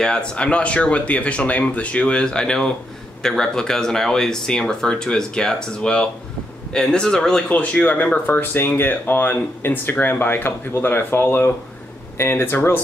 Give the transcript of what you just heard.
Gatz. I'm not sure what the official name of the shoe is. I know they're replicas, and I always see them referred to as Gatz as well. And this is a really cool shoe. I remember first seeing it on Instagram by a couple people that I follow, and it's a real